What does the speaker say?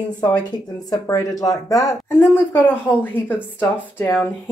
So I keep them separated like that. And then we've got a whole heap of stuff down